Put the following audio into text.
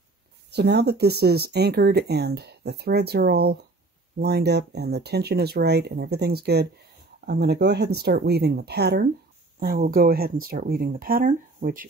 So now that this is anchored and the threads are all lined up and the tension is right and everything's good, I'm going to go ahead and start weaving the pattern. I will go ahead and start weaving the pattern, which